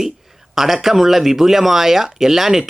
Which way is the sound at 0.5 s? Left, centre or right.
Centre.